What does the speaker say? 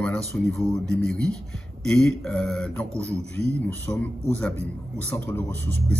Permanence au niveau des mairies. Et donc aujourd'hui, nous sommes aux Abymes, au centre de ressources.